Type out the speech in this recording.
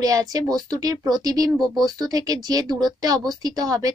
আছে, বস্তুটির প্রতিবিম্ব বস্তু থেকে যে দূরত্বে অবস্থিত হবে।